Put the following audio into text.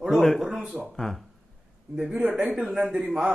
ஒரு நிமிஷம். இந்த வீடியோ டைட்டில் என்னன்னு தெரியுமா?